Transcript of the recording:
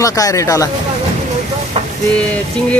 काय रेट आला? ते चिंगरी.